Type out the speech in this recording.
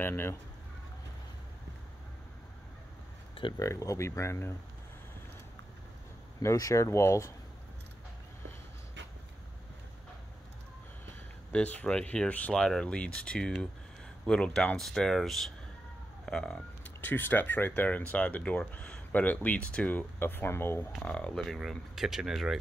Brand new. Could very well be brand new. No shared walls. This right here slider leads to little downstairs, two steps right there inside the door, but it leads to a formal living room. Kitchen is right.